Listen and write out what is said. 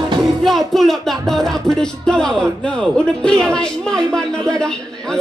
Yo, pull up that door, ramp with this tower band. No. Unu play like my band, no, brother. And